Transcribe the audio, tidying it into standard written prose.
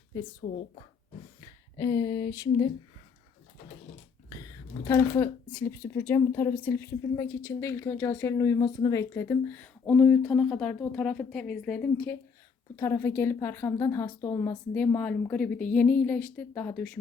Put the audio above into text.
Ve soğuk. Şimdi bu tarafı silip süpüreceğim. Bu tarafı silip süpürmek için de ilk önce Asel'in uyumasını bekledim. Onu uyutana kadar da o tarafı temizledim ki bu tarafa gelip arkamdan hasta olmasın diye. Malum gribi de yeni iyileşti. Daha da.